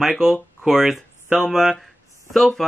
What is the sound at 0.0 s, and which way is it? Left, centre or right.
Speech, centre.